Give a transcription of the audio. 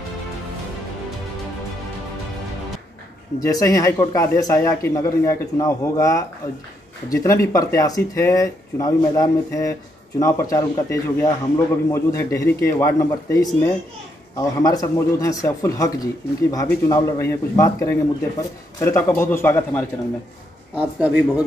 जैसे ही हाईकोर्ट का आदेश आया कि नगर निकाय का चुनाव होगा, जितने भी प्रत्याशी थे चुनावी मैदान में थे, चुनाव प्रचार उनका तेज हो गया। हम लोग अभी मौजूद है डेहरी के वार्ड नंबर 23 में और हमारे साथ मौजूद हैं सैफुल हक जी, इनकी भाभी चुनाव लड़ रही हैं। कुछ बात करेंगे मुद्दे पर। पहले तो आपका बहुत बहुत स्वागत है हमारे चैनल में। आपका भी बहुत।